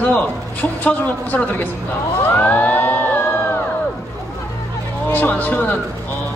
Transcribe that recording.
춤춰주면 공짜로 드리겠습니다. 춤 안 추면은.